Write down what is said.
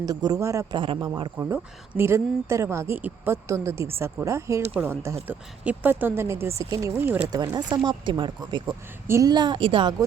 ಒಂದು ಗುರುವಾರ ಪ್ರಾರಂಭ ಮಾಡಿಕೊಂಡು ನಿರಂತರವಾಗಿ 21 ದಿವಸ ಕೂಡ ಹೇಳ್ಕೊಳ್ಳುವಂತಹದ್ದು. 21ನೇ ದಿವಸಕ್ಕೆ ನೀವು ಈ ವ್ರತವನ್ನು ಸಮಾಪ್ತಿ ಮಾಡ್ಕೋಬೇಕು. ಇಲ್ಲ ಇದಾಗೋ.